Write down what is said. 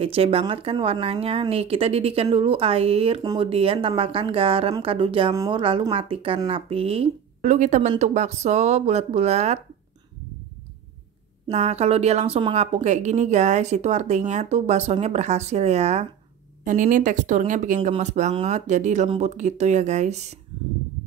Kece banget kan warnanya. Nih, kita didihkan dulu air, kemudian tambahkan garam, kaldu jamur, lalu matikan api. Lalu kita bentuk bakso bulat-bulat. Nah, kalau dia langsung mengapung kayak gini guys, itu artinya tuh baksonya berhasil ya. Dan ini teksturnya bikin gemes banget, jadi lembut gitu ya guys.